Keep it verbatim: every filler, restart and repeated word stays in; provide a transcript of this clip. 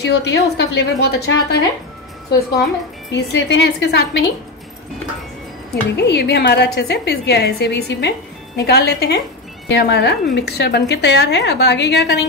होती है उसका फ्लेवर बहुत अच्छा आता है। तो इसको हम पीस लेते हैं इसके साथ में ही। ये देखिए, ये भी हमारा अच्छे से पिस गया है, इसे भी इसी में निकाल लेते हैं। ये हमारा मिक्सचर बनके तैयार है। अब आगे क्या करेंगे,